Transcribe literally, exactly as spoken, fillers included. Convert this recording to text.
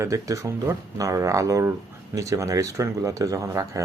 দেখতে সুন্দর আর আলোর নিচে মানে রেস্টুরেন্ট গুলাতে যখন রাখা।